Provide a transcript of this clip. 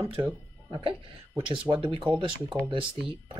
2, okay, which is, what do we call this? We call this the